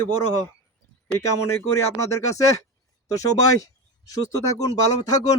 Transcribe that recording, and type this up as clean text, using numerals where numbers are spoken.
বড় হোক, এই কামনাই করি আপনাদের কাছে। তো সবাই সুস্থ থাকুন, ভালো থাকুন।